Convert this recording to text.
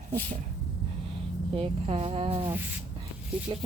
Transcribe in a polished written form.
โอเคค่ะ พริกเล็ก